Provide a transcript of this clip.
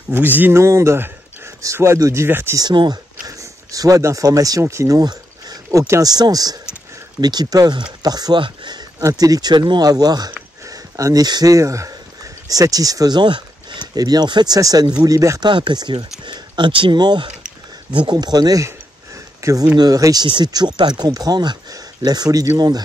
Vous inonde soit de divertissement, soit d'informations qui n'ont aucun sens, mais qui peuvent parfois intellectuellement avoir un effet satisfaisant, eh bien en fait ça ne vous libère pas, parce que intimement, vous comprenez que vous ne réussissez toujours pas à comprendre la folie du monde.